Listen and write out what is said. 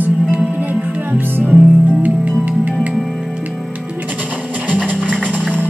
Can I grab some food?